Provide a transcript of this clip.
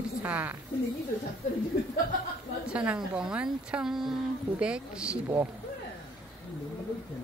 4, 천왕봉은 1915.